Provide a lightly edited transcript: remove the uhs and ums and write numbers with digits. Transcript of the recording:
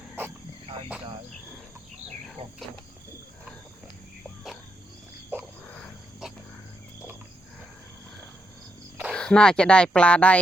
น่าจะได้ปลาได้